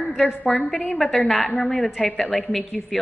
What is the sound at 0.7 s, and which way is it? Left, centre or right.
A woman's voice, centre.